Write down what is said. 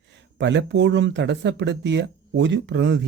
പലപ്പോഴും തടസ്സപ്പെടുത്തിയ ഒരു പ്രതിനിധി.